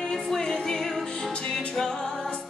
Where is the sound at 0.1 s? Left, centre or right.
Centre.